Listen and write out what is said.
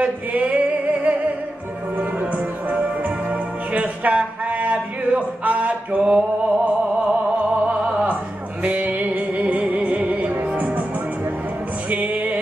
Give just to have you adore me.